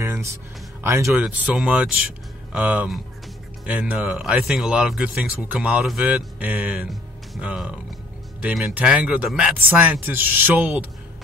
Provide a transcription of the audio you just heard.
I enjoyed it so much, and I think a lot of good things will come out of it. And Damien Tangro, the mad scientist, showed